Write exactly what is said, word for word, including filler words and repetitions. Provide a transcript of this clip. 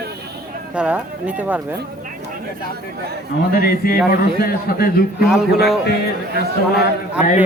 তারা নিতে পারবেন। আমাদের এসিআই মোটরসের সাথে যুক্ত হালগুলো অনেক আপডেট।